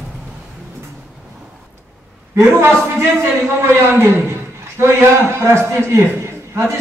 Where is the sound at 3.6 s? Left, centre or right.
Right.